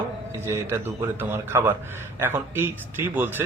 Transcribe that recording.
এই যে এটা দুপুরে তোমার খাবার। এখন এই স্ত্রী বলছে।